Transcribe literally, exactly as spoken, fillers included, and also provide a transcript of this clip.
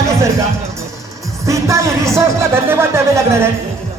सारखा सीताई रिसोर्सला धन्यवाद द्यावे लागणार आहेत.